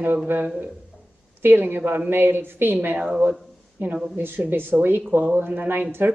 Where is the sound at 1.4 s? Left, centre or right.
Right.